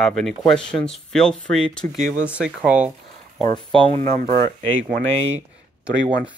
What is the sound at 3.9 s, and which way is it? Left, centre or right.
Speech, right.